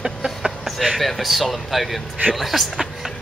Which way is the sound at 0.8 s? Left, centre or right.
Centre.